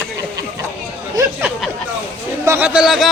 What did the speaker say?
Iba ka talaga.